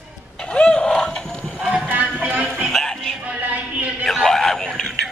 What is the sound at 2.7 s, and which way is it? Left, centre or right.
Music, centre.